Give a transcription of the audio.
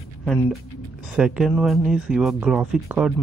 And second one is your graphic card.